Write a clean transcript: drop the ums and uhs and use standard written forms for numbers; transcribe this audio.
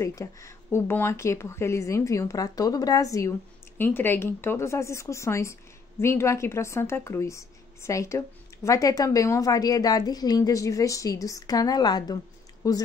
O bom aqui é porque eles enviam para todo o Brasil, entreguem todas as excursões, vindo aqui para Santa Cruz, certo? Vai ter também uma variedade lindas de vestidos canelado. Os